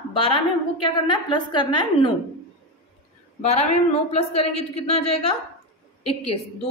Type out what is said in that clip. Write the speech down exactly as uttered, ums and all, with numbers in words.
बारह में हमको क्या करना है, प्लस करना है नौ। बारह में हम नौ प्लस करेंगे तो कितना आ जाएगा, इक्कीस। दो।